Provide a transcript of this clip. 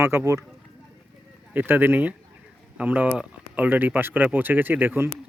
কাপড় ইত্যাদি নিয়ে আমরা অলরেডি পাঁশকুড়ায় পৌঁছে গেছি। দেখুন।